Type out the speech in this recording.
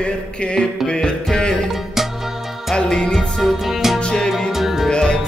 Perché all'inizio tu vincevi 2-0.